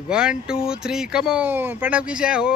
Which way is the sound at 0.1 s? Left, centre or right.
Centre.